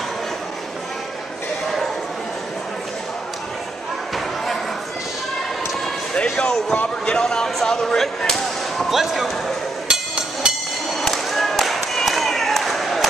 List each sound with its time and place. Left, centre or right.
6.3 s speech: centre
9.8 s hammer: centre
11.0 s a sound: centre